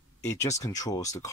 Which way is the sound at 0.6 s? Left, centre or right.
Centre.